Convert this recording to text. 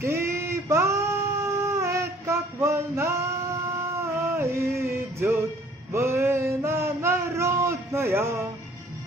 Кипает, как волна, идет война народная.